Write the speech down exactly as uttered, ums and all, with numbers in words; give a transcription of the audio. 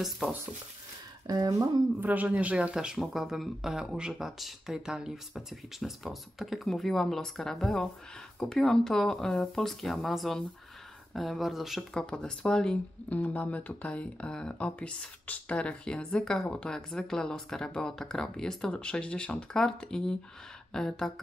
Sposób. Mam wrażenie, że ja też mogłabym używać tej talii w specyficzny sposób. Tak jak mówiłam, Lo Scarabeo. Kupiłam to polski Amazon, bardzo szybko podesłali. Mamy tutaj opis w czterech językach, bo to jak zwykle Lo Scarabeo tak robi. Jest to sześćdziesiąt kart i taka